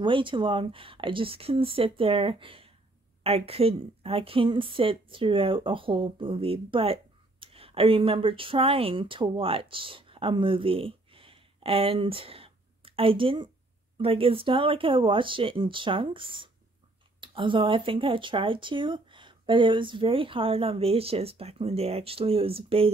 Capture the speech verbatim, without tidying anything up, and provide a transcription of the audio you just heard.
Way too long. I just couldn't sit there. I couldn't, I couldn't sit throughout a whole movie, but I remember trying to watch a movie, and I didn't, like, it's not like I watched it in chunks, although I think I tried to, but it was very hard on V H S back in the day. Actually, it was beta.